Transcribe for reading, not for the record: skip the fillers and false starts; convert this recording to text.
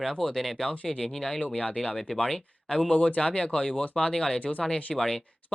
Brentford အသင်းနဲ့ပြောင်းရွှေ့ခြင်းညှိနှိုင်းလို့မရသေးတာပဲဖြစ်ပါတယ်။အမ်ဘူမိုကိုကြားဖြတ်ခေါ်ယူဖို့စပါးအသင်းကလည်းစူးစမ်းလျက်ရှိပါတယ်။